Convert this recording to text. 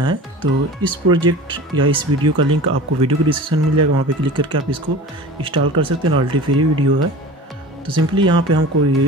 है। तो इस प्रोजेक्ट या इस वीडियो का लिंक आपको वीडियो के डिस्क्रिप्शन में मिल जाएगा, वहाँ पे क्लिक करके आप इसको इंस्टॉल कर सकते हैं। Royalty free video है। तो सिंपली यहाँ पे हमको